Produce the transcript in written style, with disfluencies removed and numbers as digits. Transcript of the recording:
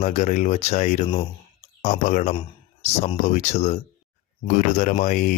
നഗറിൽ വച്ചായിരുന്നു അപകടം സംഭവിച്ചത്. ഗുരുതരമായി.